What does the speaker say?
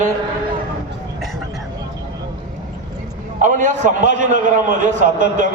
आपण या संभाजीनगरामध्ये सातत्यानं.